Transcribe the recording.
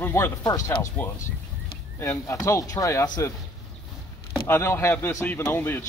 From where the first house was. And I told Trey, I said, I don't have this even on the